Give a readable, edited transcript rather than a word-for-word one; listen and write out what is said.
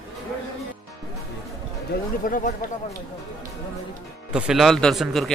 तो फिलहाल दर्शन करके।